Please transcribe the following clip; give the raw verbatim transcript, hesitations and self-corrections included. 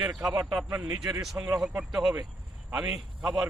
খাবারটা আপনার নিজেরই সংগ্রহ করতে হবে। আমি খাবার।